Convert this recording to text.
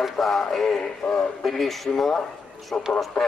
È bellissimo sotto l'aspetto.